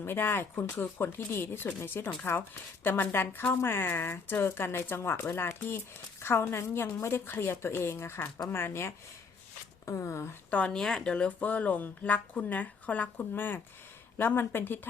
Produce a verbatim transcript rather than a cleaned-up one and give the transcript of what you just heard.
ไม่ได้ คุณคือคนที่ดีที่สุดในชีวิตของเขา แต่มันดันเข้ามาเจอกันในจังหวะเวลาที่เขานั้นยังไม่ได้เคลียร์ตัวเองอะค่ะ ประมาณเนี้ย เออตอนเนี้ย The Lover ลงรักคุณนะ เขารักคุณมาก แล้วมันเป็นทิศ